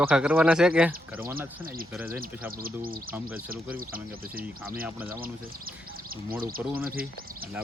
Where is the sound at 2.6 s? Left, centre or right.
Right.